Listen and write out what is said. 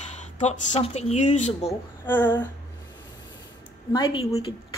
Got something usable. Maybe we could